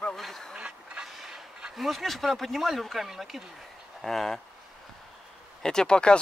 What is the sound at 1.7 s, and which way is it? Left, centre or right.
Speech, centre.